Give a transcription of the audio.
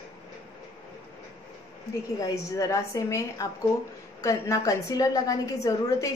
देखिए गाइस, ज़रा से मैं आपको ना कंसीलर लगाने की ज़रूरत है।